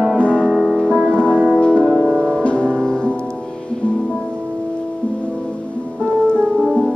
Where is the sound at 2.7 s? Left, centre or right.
Centre.